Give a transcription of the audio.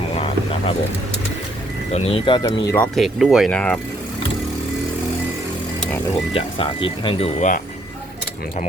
ำงานนะครับผม ตัวนี้ก็จะมีล็อกเทคด้วยนะครับ เดี๋ยวผมจะสาธิตให้ดูว่า มันทำ